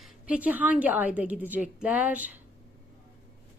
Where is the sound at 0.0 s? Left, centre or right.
Centre.